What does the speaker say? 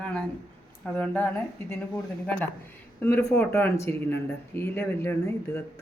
കാണാൻ. അതുകൊണ്ടാണ് ഇതിന് കൂടുതൽ. കണ്ട, നമ്മൊരു ഫോട്ടോ കാണിച്ചിരിക്കുന്നുണ്ട്. ഈ ലെവലിലാണ് ഇത് കത്തുക.